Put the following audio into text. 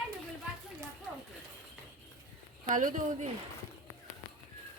Halo do di.